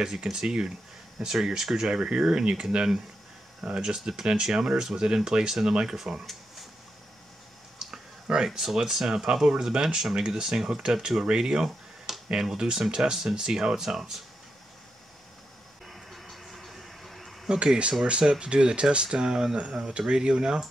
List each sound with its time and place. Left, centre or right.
0.2 s speech: centre
1.9 s speech: right
3.6 s speech: centre
7.8 s a sound: centre
8.5 s speech: centre
12.1 s tick-tock: centre
12.5 s speech: centre
15.9 s vehicle: centre
17.5 s speech: centre